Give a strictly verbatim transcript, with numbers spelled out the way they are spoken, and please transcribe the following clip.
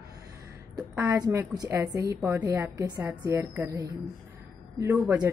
तो आज मैं कुछ ऐसे ही पौधे आपके साथ शेयर कर रही हूँ। Low budget.